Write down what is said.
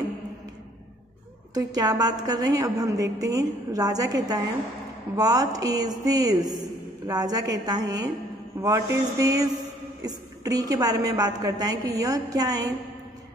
तो क्या बात कर रहे हैं, अब हम देखते हैं। राजा कहता है, "What is this?" राजा कहता है, "What is this?" इस ट्री के बारे में बात करता है कि यह क्या है।